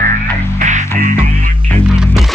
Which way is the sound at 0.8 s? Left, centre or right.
Left.